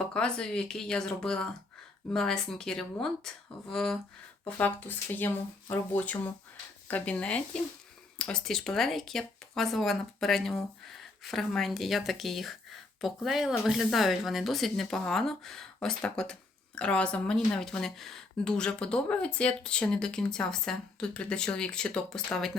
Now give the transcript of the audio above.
Показую, який я зробила малесенький ремонт по факту своєму робочому кабінеті. Ось ці шпалери, які я показувала на попередньому фрагменті, я таки їх поклеїла. Виглядають вони досить непогано. Ось так от разом. Мені навіть вони дуже подобаються. Я тут ще не до кінця все. Тут прийде чоловік, щиток поставить.